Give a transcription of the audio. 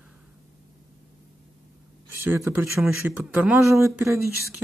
Все это причем еще и подтормаживает периодически.